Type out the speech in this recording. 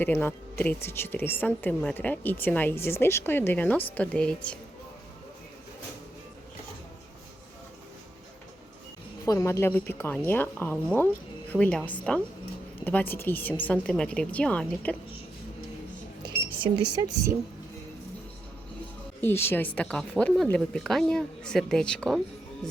На 34 см і ціна її зі знижкою 99. Форма для випікання Алмо хвиляста, 28 см діаметр, 77. І ще ось така форма для випікання сердечко.